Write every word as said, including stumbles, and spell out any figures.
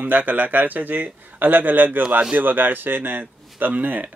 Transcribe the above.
ઉમદા કલાકાર છે જે અલગ અલગ વાદ્ય વગાડશે ને તમને.